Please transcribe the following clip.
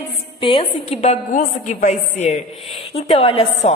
Pensem que bagunça que vai ser. Então, olha só.